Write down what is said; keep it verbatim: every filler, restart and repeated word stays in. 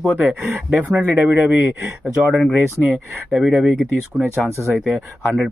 పోతే definitely WWE Jordan గ్రేస్ని డబ్ల్యూడబ్ల్యూఈకి తీసుకునే chances అయితే హండ్రెడ్.